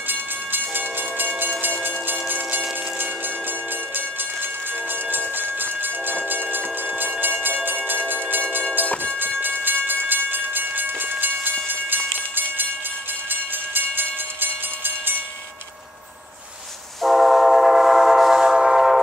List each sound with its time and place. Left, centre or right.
0.1 s train: right
3.9 s train: right
8.8 s train: left
9.4 s train: right
17.0 s train: centre